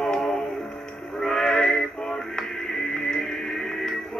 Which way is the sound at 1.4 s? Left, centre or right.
Centre.